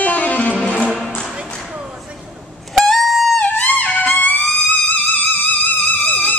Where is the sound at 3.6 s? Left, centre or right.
Left.